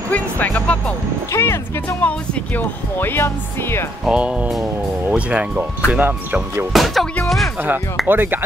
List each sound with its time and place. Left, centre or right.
0.1 s music: centre
1.3 s speech: left
4.0 s speech: centre
6.7 s speech: centre
7.2 s music: centre
8.1 s speech: right